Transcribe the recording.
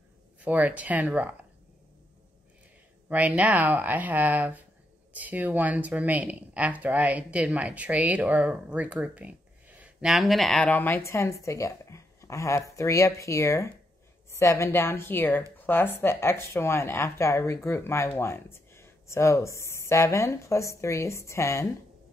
for a 10 rod. Right now, I have 2 ones remaining after I did my trade or regrouping. Now I'm going to add all my 10s together. I have 3 up here, 7 down here, plus the extra one after I regroup my ones. So 7 plus 3 is 10.